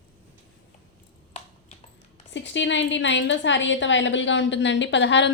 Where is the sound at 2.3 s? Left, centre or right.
Left.